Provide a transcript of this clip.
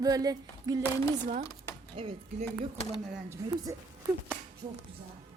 Böyle güllerimiz var. Evet, güle güle kullan Eren'cim. Hepsi çok güzel.